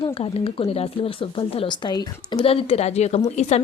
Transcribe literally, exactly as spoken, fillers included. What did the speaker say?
కారణంగా కొన్ని రాశుల వారికి శుభ ఫలితాలు వస్తాయి. బుధాదిత్య రాజయోగము ఈ సమయం.